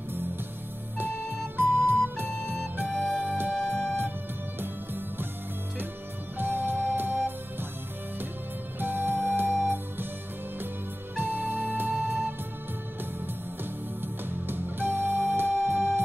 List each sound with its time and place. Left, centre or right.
0.9 s flute: right
3.6 s music: right
6.3 s music: right
8.7 s music: right
11.1 s music: right
14.0 s music: right